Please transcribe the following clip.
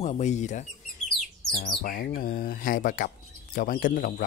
mi gì đó, khoảng 2-3 cặp cho bán kính nó rộng rộng.